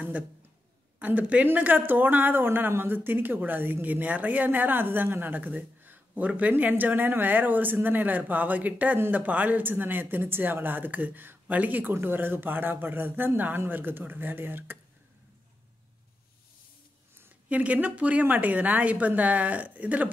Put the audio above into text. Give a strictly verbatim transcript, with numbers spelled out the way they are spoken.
அந்த அந்த பெண்ணுக்காக தோணாத ஒன்றை நம்ம வந்து திணிக்கக்கூடாது. இங்கே நிறைய நேரம் அதுதாங்க நடக்குது. ஒரு பெண் எஞ்சவனேன்னு வேற ஒரு சிந்தனையில் இருப்பாள். அவகிட்ட இந்த பாலியல் சிந்தனையை திணிச்சு அவளை அதுக்கு வழிக்கு கொண்டு வர்றதுக்கு பாடாப்படுறது தான் இந்த ஆண் வர்க்கத்தோட வேலையாக இருக்குது. எனக்கு என்ன புரிய மாட்டேங்குதுன்னா, இப்போ இந்த இதில்.